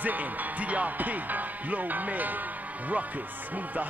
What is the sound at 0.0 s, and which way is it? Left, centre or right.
Speech, right.